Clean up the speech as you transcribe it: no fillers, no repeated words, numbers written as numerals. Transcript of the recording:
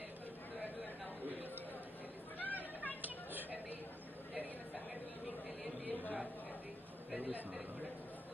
నెలకొల్పుతారు అని నమ్ముతూ స్తోత్రం చెల్లిస్తున్నాను. తండ్రి, జరిగిన సంఘటనలు మీకు తెలియదు ఏం కాదు తండ్రి. ప్రజలందరికీ కూడా.